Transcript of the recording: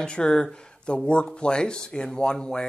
Enter the workplace in one way.